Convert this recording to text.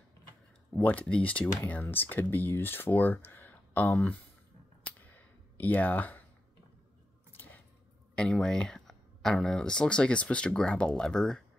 What these two hands could be used for. Yeah. Anyway, I don't know. This looks like it's supposed to grab a lever.